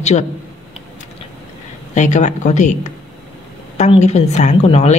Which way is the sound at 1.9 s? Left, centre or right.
Left.